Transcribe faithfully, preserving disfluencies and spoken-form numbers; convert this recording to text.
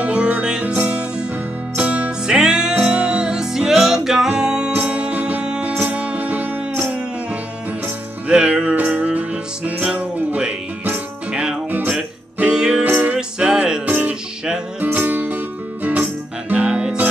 Word is since you're gone, there's no way to count the tears I shed. And nights.